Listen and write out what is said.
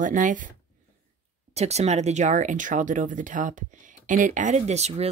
Knife, took some out of the jar and troweled it over the top, and it added this